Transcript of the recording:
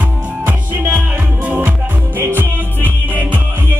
Eshinaruhuka ekitwire noyenda.